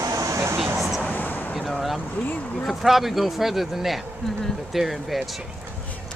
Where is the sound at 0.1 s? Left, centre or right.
Right.